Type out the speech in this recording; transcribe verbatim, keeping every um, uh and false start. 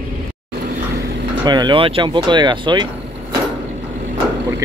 Bueno, le vamos a echar un poco de gasoil, porque